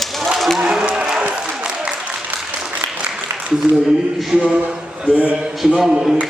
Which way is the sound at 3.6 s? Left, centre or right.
Centre.